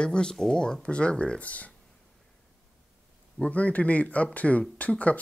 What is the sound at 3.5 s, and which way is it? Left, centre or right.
Speech, left.